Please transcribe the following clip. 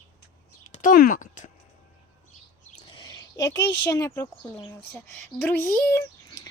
Томат, який ще не проклюнувся. Другі.